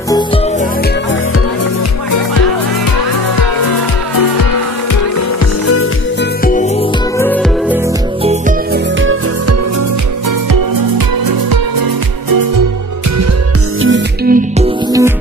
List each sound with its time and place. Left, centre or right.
6.4 s music: centre
7.2 s music: centre
8.2 s music: centre
9.0 s music: right
13.7 s music: right
14.9 s music: centre